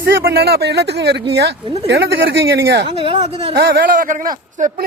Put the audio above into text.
பண்ணா அப்ப என்னத்துக்குங்க இருக்கீங்க? என்னத்துக்கு இருக்கீங்க நீங்க? நாங்க வேலை பார்க்க தான். வேலை பார்க்கறீங்கன்னா ஸ்டெப்னி.